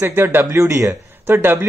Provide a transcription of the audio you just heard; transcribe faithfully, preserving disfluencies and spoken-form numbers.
सकते हो W D है। तो डब्ल्यू।